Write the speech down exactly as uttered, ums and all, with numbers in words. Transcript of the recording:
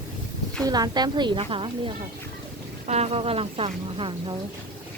ชื่อร้านแต้มสีนะคะเนี่ยค่ะ ป้าก็กำลังสั่งอาหารเขา